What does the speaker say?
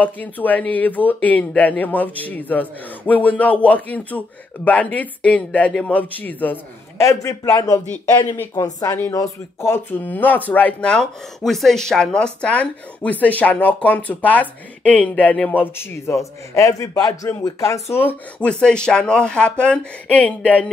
Walk into any evil in the name of Jesus. We will not walk into bandits in the name of Jesus. Every plan of the enemy concerning us, we call to naught right now. We say shall not stand. We say shall not come to pass in the name of Jesus. Every bad dream we cancel. We say shall not happen in the